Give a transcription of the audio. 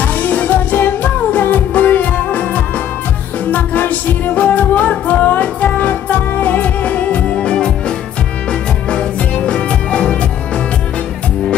म्हजे मोगान बुडला, म्हाका शिरवळ वर पडटा पाय.